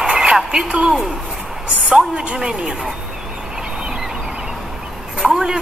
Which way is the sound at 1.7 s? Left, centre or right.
Right.